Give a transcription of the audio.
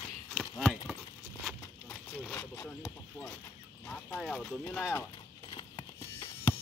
Vai. Cansou, já tá botando a língua pra fora. Mata ela, domina ela.